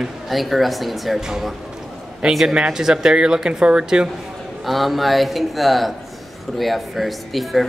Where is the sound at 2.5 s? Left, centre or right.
Centre.